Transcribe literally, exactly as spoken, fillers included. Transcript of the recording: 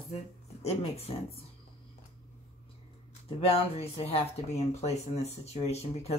It, it makes sense. The boundaries have to be in place in this situation because